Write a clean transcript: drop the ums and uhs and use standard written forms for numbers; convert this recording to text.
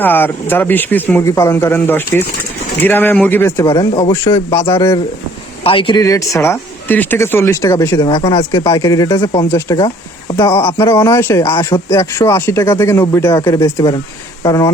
আর যারা 20 পিস মুরগি পালন করেন, 10 পিস গ্রামে মুরগি বেচতে পারেন, অবশ্যই বাজারের পাইকারি রেট ছাড়া 30 থেকে 40 টাকা বেশি দাম। এখন আজকে পাইকারি রেট আছে 50 টাকা। আপনারা অনায়াসে 180 টাকা থেকে 90 টাকা করে বেচতে পারেন, কারণ।